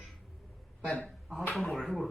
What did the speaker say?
Ben aha tam olarak burada.